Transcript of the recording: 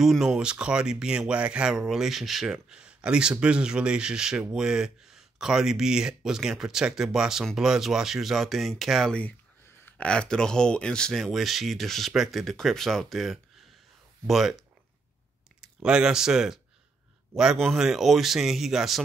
Do know is Cardi B and Wack have a relationship, at least a business relationship, where Cardi B was getting protected by some Bloodz while she was out there in Cali after the whole incident where she disrespected the Crips out there. But like I said, Wack 100 always saying he got some